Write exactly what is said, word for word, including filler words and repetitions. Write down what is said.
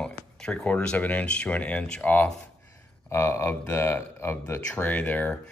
Three quarters of an inch to an inch off uh, of the, of the tray there.